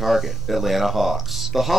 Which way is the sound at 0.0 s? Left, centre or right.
Centre.